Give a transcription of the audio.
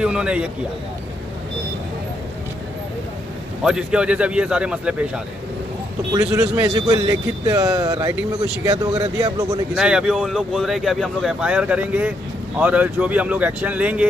उन्होंने ये किया और जिसकी वजह से अभी ये सारे मसले पेश आ रहे हैं। तो पुलिस में ऐसी कोई लिखित राइटिंग में कोई शिकायत वगैरह दी आप लोगों ने? नहीं, अभी उन लोग बोल रहे हैं कि अभी हम लोग FIR करेंगे और जो भी हम लोग एक्शन लेंगे।